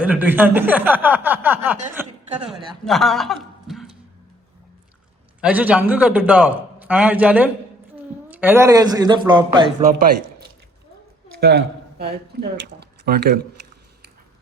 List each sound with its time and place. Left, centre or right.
0.0 s speech: centre
5.4 s a man's voice: centre
11.3 s speech: right